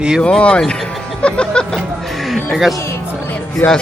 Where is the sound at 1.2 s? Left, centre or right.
Centre.